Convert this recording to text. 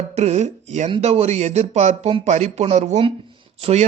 பற்று எந்த ஒரு எதிர்பார்ப்பும் பரிப்புணர்வும் சுய.